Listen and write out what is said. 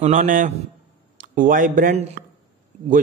उन्होंने वाइब्रेंट।